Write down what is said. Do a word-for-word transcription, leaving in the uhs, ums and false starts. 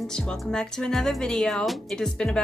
Welcome back to another video. It has been about